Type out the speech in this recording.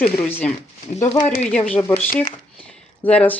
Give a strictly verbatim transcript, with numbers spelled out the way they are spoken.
Що, друзі, доварюю я вже борщик. Зараз.